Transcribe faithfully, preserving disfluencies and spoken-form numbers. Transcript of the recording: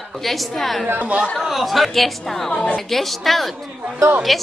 ゲシュタルト。ゲシュタルト。ゲシュタルト。ゲ。